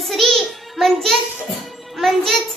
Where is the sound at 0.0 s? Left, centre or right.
Centre.